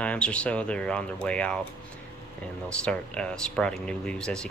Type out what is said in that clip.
Times or so, they're on their way out, and they'll start sprouting new leaves, as you